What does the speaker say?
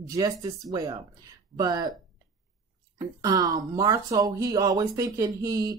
Just as well. But Marsau, he always thinking he